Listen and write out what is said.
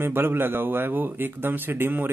में बल्ब लगा हुआ है वो एकदम से डिम और